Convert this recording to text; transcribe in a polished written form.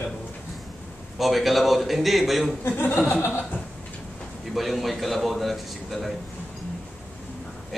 Oh, may kalabaw. Hindi, iba yun. Iba yung may kalabaw na nagsisignal light.